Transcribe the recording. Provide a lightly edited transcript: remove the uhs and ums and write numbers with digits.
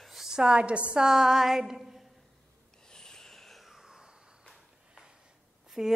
Side to side. Feel.